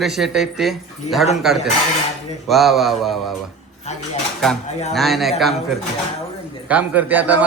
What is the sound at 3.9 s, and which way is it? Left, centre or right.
Dishes, left.